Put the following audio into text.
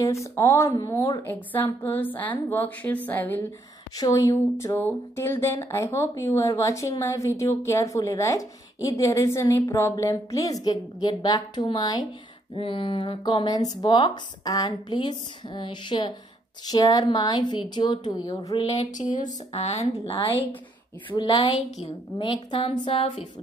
Or more examples and worksheets I will show you through. Till then, I hope you are watching my video carefully, right? If there is any problem, please get back to my comments box, and please share my video to your relatives, and like. If you like, you make thumbs up. If you